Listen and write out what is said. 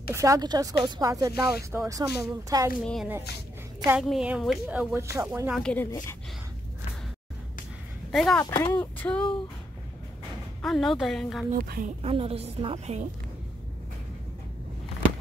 If y'all get your school supplies at the dollar store, some of them tag me in it. Tag me in with when y'all get in it. They got paint too. I know they ain't got no paint. I know this is not paint.